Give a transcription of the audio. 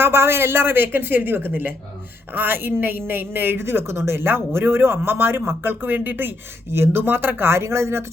ബാബ എല്ലാവരുടെയും വേക്കൻസി എഴുതി വെക്കുന്നില്ലേ? ആ ഇന്ന ഇന്ന ഇന്ന എഴുതി വെക്കുന്നുണ്ട്. എല്ലാം ഓരോരോ അമ്മമാരും മക്കൾക്ക് വേണ്ടിയിട്ട് എന്തുമാത്രം കാര്യങ്ങൾ ഇതിനകത്ത്.